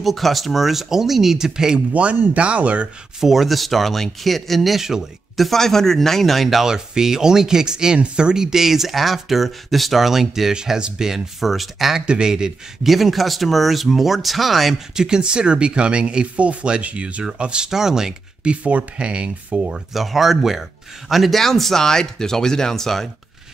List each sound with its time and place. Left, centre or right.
0.0 s speech: centre
2.3 s speech: right
3.2 s speech: centre
5.4 s speech: centre
6.6 s speech: centre
10.5 s speech: centre
12.1 s speech: centre
12.8 s speech: centre
15.0 s speech: centre; by 17.2 s right
17.2 s speech: right
17.6 s speech: centre
18.4 s speech: right
19.9 s speech: centre
21.8 s speech: centre